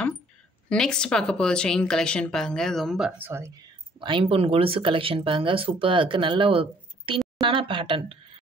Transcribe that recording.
Next பார்க்க போகிற chain collection பாருங்கள். ரொம்ப சாரி, ஐம்பொன் கொலுசு கலெக்ஷன் பாருங்கள். சூப்பராக இருக்குது. நல்ல ஒரு தின்னான பேட்டர்ன்.